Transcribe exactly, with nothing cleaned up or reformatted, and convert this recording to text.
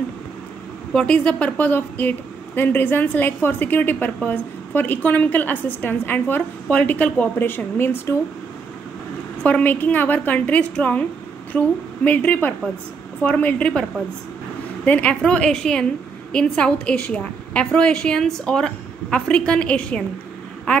What is the purpose of it? Then reasons like for security purpose, for economical assistance and for political cooperation, means to for making our country strong through military purpose, for military purpose. Then Afro-Asian in South Asia. Afro-Asians or African Asian are.